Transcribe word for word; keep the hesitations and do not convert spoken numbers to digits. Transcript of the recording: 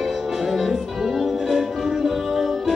Mai mes pudre tornar.